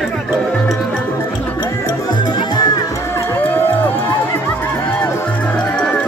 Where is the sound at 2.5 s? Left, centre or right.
Left.